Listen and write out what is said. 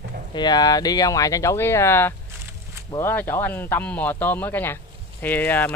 Thì đi ra ngoài cho chỗ cái bữa chỗ anh Tâm mò tôm á cả nhà. Thì.